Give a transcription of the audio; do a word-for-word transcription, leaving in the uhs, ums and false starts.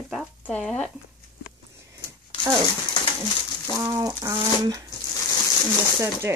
About that. Oh, and while I'm on the subject.